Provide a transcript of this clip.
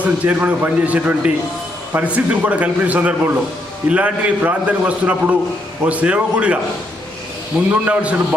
చైర్మన్గా పనిచేసేటువంటి పరిస్థితిని కూడా కల్పించిన సందర్భంలో ఇలాంటివి ప్రాంతానికి వస్తున్నప్పుడు ఓ సేవకుడిగా ముందుండవలసిన.